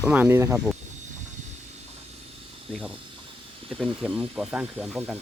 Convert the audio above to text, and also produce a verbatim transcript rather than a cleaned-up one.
ประมาณนี้นะครับผม นี่ครับผม จะเป็นเข็มก่อสร้างเขื่อนป้องกัน